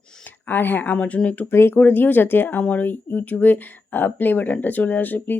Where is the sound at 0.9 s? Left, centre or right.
Left.